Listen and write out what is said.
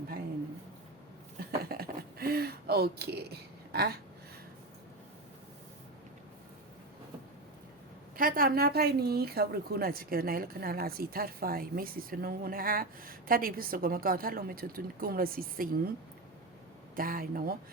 ไพ่นี้ โอเค อะ ถ้าตามหน้าไพ่นี้เขาหรือคุณอาจจะเกิดในลัคนาราศีธาตุไฟเมษสิงห์ธนูนะคะธาตุดินพฤษภมังกรธาตุลมเมถุนตุลกุมราศีสิงห์ ได้เนาะ